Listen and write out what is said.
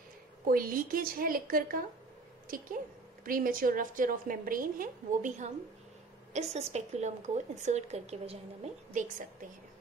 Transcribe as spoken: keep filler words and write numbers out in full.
कोई लीकेज है लिकर का, ठीक है, pre mature rupture of membrane है, वो भी हम इस स्पेकुलम को इंसर्ट करके वेजाइना में देख सकते हैं।